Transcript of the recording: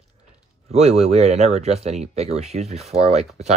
Really, really weird. I never dressed any bigger with shoes before, like, besides.